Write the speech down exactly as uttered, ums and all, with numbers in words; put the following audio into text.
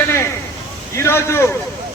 ఈరోజు.